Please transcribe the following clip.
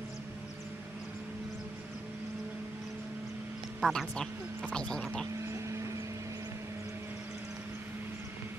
Ball bounced there. That's why he's hanging out there.